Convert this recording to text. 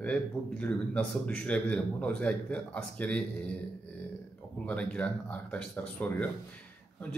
Ve bu bilirubini nasıl düşürebilirim? Bunu özellikle askeri okullara giren arkadaşlar soruyor.